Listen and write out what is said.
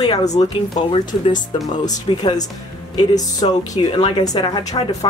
I was looking forward to this the most because it is so cute. And like I said, I had tried to